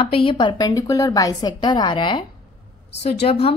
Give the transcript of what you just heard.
यहाँ पे ये परपेंडिकुलर बाइसेक्टर आ रहा है। सो जब हम